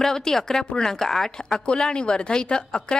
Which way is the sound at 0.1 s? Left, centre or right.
Centre.